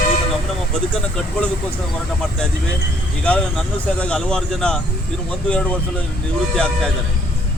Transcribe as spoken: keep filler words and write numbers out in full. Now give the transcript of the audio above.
ಇವತ್ತು ನಮ್ಮ ನಮ್ಮ ಬದುಕನ್ನು ಕಟ್ಕೊಳ್ಳೋದಕ್ಕೋಸ್ಕರ ಹೋರಾಟ ಮಾಡ್ತಾ ಇದ್ದೀವಿ. ಈಗಾಗಲೇ ನನ್ನ ಸೇರಿದಾಗ ಹಲವಾರು ಜನ ಇನ್ನು ಒಂದು ಎರಡು ವರ್ಷದಲ್ಲಿ ನಿವೃತ್ತಿ ಆಗ್ತಾ ಇದ್ದಾರೆ.